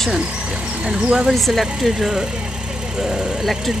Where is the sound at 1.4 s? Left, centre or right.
Centre.